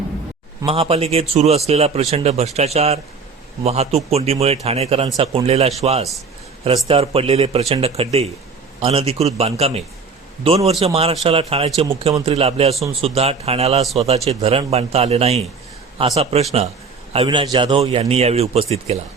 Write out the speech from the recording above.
महापालिकेत सुरू असलेला प्रचंड भ्रष्टाचार, वाहतूक कोंडीमुळे ठाणेकरांचा कोंडलेला श्वास, रस्त्यावर पडलेले प्रचंड खड्डे, अनधिकृत बांधकामे. 2 वर्ष महाराष्ट्राला ठाण्याचे मुख्यमंत्री लाभले असून सुद्धा ठाण्याला स्वतःचे धरण बांधता आले नाही, असा प्रश्न अविनाश जाधव यांनी यावेळी उपस्थित केला.